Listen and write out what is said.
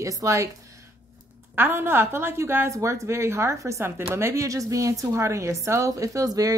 It's like, I don't know. I feel like you guys worked very hard for something, but maybe you're just being too hard on yourself. It feels very